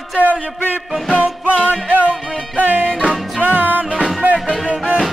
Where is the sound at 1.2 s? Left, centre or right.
Right.